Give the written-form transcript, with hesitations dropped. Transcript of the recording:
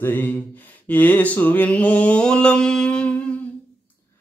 இயேசுவின் மூலம்.